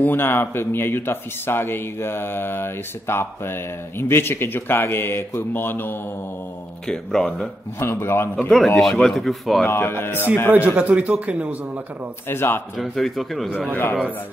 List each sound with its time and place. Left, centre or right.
0.0 s speech: left
6.9 s speech: centre
7.8 s a man's voice: left
8.4 s speech: centre
9.7 s speech: left
10.5 s a man's voice: right
12.3 s speech: left
12.7 s speech: centre